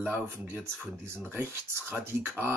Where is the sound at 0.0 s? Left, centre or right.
Right.